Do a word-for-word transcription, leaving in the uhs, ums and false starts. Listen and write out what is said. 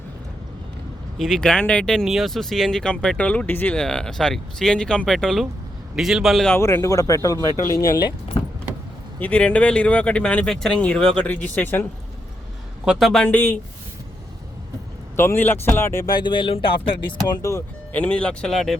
ఇది Grand i ten Nios C N G cum petrol, diesel, sorry, C N G cum petrol, diesel బండ్లు కావు, రెండు కూడా petrol petrol ఇంజన్లే. ఇది రెండు వేల ఇరవై ఒకటి మ్యానుఫ్యాక్చరింగ్, ఇరవై ఒకటి రిజిస్ట్రేషన్. కొత్త బండి తొమ్మిది లక్షల డెబ్బై ఐదు వేలు ఉంటే ఆఫ్టర్ డిస్కౌంట్ ఎనిమిది లక్షల డెబ్బై.